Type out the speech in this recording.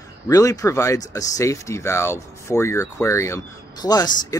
Really provides a safety valve for your aquarium. Plus, it